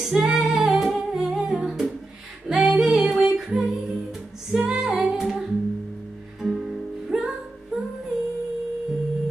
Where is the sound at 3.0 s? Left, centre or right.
Right.